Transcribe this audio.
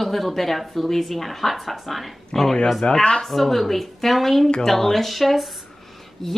A little bit of Louisiana hot sauce on it. And it Oh yeah, was that's absolutely filling, God. Delicious.